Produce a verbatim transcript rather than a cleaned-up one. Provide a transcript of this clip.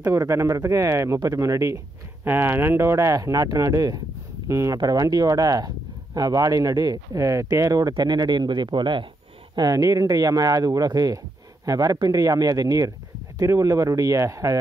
ஒரு தென்னை மரத்துக்கு முப்பத்தி மூணு அடி. நண்டோட நாற்று நடு, அப்புறம் வண்டியோட வாழை நடு, தேரோடு தென்னை நடு என்பதை போல் நீரின்றி அமையாது உலகு, வரப்பின்றி அமையாது நீர். திருவள்ளுவருடைய.